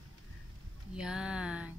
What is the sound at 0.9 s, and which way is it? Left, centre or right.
Speech, centre.